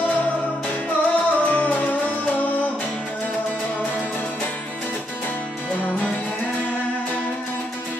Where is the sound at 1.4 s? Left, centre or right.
Left.